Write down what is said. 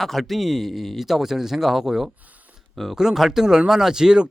갈등이 있다고 저는 생각하고요. 그런 갈등을 얼마나 지혜롭게